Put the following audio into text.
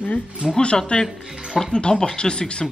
Мөнхүүш одоо яг хурдан том болчихсон гэсэн.